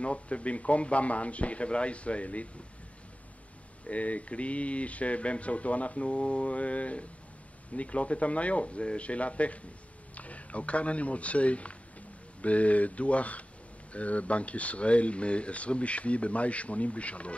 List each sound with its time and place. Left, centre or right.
0.0 s speech: left
3.8 s speech: left